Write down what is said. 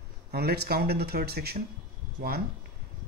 Now let's count in the third section. 1,